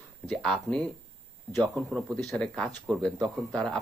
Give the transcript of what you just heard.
যে আপনি যখন কোনো প্রতিষ্ঠানে কাজ করবেন তখন তারা